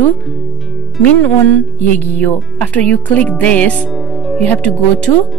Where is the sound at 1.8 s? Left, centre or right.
Left.